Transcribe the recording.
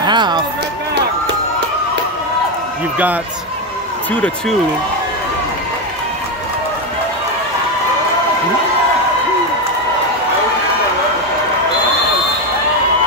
Half. You've got 2-2.